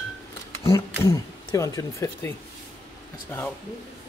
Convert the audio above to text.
250. That's about.